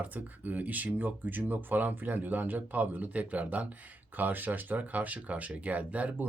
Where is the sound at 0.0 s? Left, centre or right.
Right.